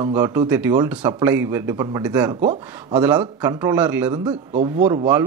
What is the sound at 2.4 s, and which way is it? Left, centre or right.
Speech, right.